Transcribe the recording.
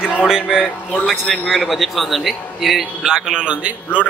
ఇది 3,80,000 బడ్జెట్లో ఉందండి. ఇది బ్లాక్ కలర్లో ఉంది. బ్లూ.